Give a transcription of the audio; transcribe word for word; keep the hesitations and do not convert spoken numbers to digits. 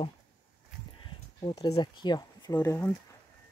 Outras aqui, ó, florando.